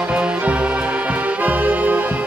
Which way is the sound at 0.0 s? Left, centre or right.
Centre.